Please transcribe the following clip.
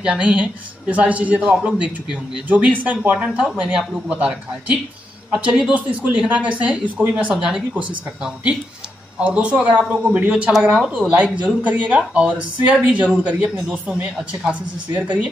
क्या नहीं है, ये सारी चीज़ें तो आप लोग देख चुके होंगे। जो भी इसका इंपॉर्टेंट था मैंने आप लोगों को बता रखा है, ठीक। अब चलिए दोस्तों, इसको लिखना कैसे है इसको भी मैं समझाने की कोशिश करता हूँ, ठीक। और दोस्तों अगर आप लोगों को वीडियो अच्छा लग रहा हो तो लाइक जरूर करिएगा और शेयर भी जरूर करिए, अपने दोस्तों में अच्छे खासे से शेयर करिए।